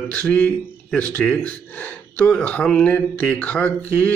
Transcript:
3 sticks, तो हमने देखा कि।